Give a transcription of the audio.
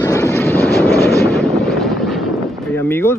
Ok, amigos,